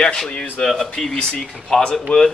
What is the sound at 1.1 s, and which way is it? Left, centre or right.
Speech, left.